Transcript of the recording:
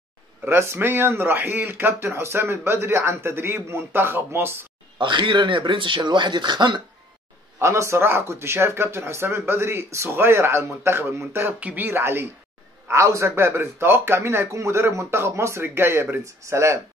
رسميا رحيل كابتن حسام البدري عن تدريب منتخب مصر. أخيرا يا برنس عشان الواحد يتخنق. أنا الصراحة كنت شايف كابتن حسام البدري صغير على المنتخب، المنتخب كبير عليه. عاوزك بقى يا برنس توقع مين هيكون مدرب منتخب مصر الجاي يا برنس. سلام.